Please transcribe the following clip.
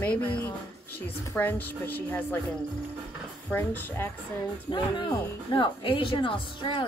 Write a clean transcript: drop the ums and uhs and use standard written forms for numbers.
Maybe she's French, but she has like a French accent. No, maybe. No, Asian Australian.